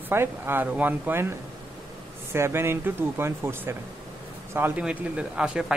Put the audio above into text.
5 R 1.7 into 2.47। So ultimately আসে।